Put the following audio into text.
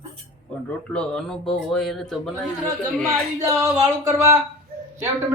પણ રોટલો અનુભવ હોય એને તો બનાવી શકે. જમવા આવી જાઓ વાળું કરવા. સેવ.